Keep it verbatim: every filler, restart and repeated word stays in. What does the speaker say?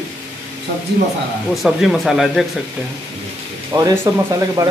सब्जी मसाला है। वो सब्जी मसाला है, देख सकते हैं। और ये सब मसाले के बारे।